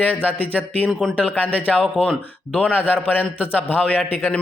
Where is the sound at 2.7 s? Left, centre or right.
Left.